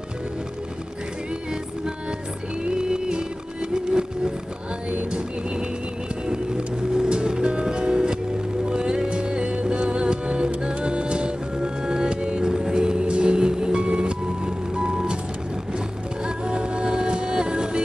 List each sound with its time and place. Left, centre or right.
2.6 s music: right
6.2 s music: centre
16.4 s music: right